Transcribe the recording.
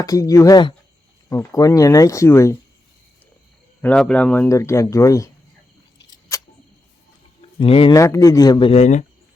નાખી ગયું હે, કોને નાખી હોય. એટલે આપણે આમાં અંદર ક્યાંક જોઈ. નીણ નાખી દીધી હે બધાને.